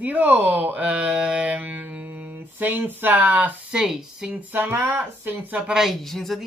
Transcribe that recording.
Dirò senza se, senza ma, senza pregi, senza